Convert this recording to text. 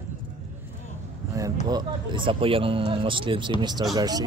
Ayan po, isa po yung Muslim si Mr. Garcia.